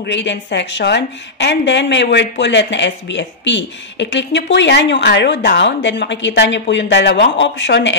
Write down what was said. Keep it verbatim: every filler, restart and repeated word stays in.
Grade and section, and then may word po ulit na S B F P. I-click nyo po yan, yung arrow down, then makikita nyo po yung dalawang option na